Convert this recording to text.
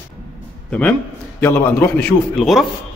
تمام، يلا بقى نروح نشوف الغرف.